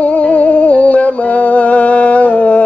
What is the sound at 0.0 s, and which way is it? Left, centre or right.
Music, left.